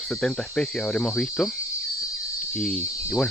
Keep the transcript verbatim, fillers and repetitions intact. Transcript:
setenta especies habremos visto. Y, y bueno.